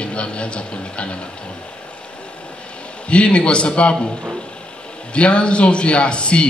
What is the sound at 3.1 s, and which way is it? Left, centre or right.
Speech, left.